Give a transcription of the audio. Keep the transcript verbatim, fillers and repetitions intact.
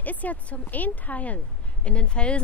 Ist ja zum einen Teil in den Felsen.